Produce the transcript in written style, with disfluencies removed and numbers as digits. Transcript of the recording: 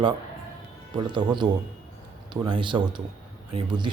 पडता होतो तो नाहीसा होतो आणि बुद्धी.